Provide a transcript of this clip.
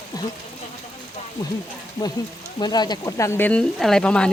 เหมือนเราจะกดดันเบนซ์อะไรประมาณ